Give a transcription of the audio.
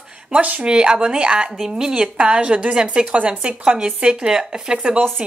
Moi, je suis abonnée à des milliers de pages, deuxième cycle, troisième cycle, premier cycle, Flexible.